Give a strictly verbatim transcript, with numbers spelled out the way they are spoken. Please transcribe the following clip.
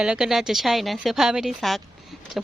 แล้วก็น่าจะใช่นะ เสื้อผ้าไม่ได้ซัก จะ